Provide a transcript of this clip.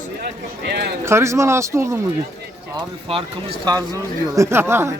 Karizmana hasta oldum bugün. Abi farkımız tarzımız diyorlar. Devam.